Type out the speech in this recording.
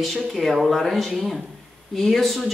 Que é o laranjinha. E isso